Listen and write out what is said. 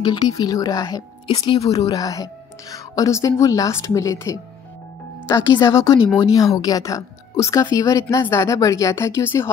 Guilty feel हो रहा है, इसलिए वो रो रहा है। और उस दिन वो लास्ट मिले थे। ताकिजावा को निमोनिया हो गया था। उसका फीवर इतना ज़्यादा बढ़ गया था कि उसे।